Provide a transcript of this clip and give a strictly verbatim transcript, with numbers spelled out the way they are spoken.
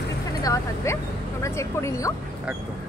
ডিসক্রিপশনে দেওয়া থাকবে, তোমরা চেক করে নিও। একদম।